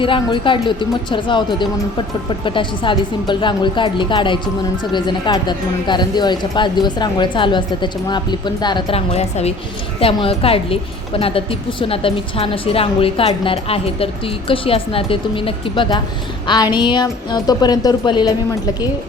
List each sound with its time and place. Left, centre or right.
0.0 s speech: left